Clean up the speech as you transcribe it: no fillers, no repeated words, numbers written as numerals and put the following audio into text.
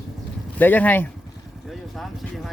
เหลือยังไง เหลืออยู่3-4ไร่